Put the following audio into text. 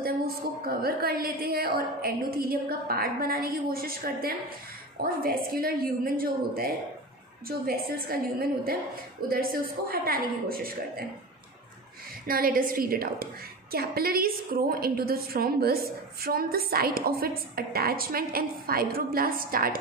हैं वो उसको कवर कर लेते हैं और एंडोथीलियम का पार्ट बनाने की कोशिश करते हैं, और वेस्कुलर ल्यूमेन जो होता है, जो वेसल्स का ल्यूमेन होता है, उधर से उसको हटाने की कोशिश करते हैं। Now let us read it out. Capillaries grow into the thrombus from the site of its attachment and fibroblasts start